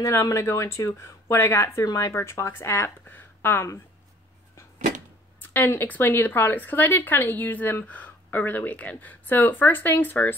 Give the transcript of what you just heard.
And then I'm going to go into what I got through my Birchbox app and explain to you the products, because I did kind of use them over the weekend. So first things first,